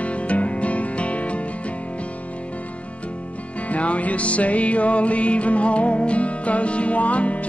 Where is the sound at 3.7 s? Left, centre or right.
Left.